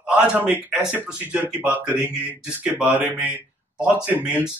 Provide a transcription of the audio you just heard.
आज हम एक ऐसे प्रोसीजर की बात करेंगे जिसके बारे में बहुत से मेल्स